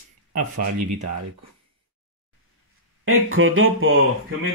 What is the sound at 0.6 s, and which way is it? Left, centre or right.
Speech, right.